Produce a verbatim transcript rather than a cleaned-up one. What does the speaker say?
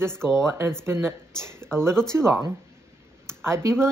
This goal and it's been a little too long, I'd be willing.